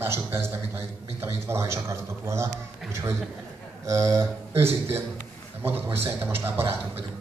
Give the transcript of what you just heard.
Másodpercben, mint amennyit valaha is akartatok volna. Úgyhogy őszintén mondhatom, hogy szerintem most már barátok vagyunk.